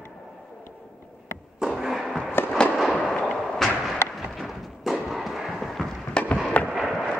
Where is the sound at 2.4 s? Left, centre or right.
Left.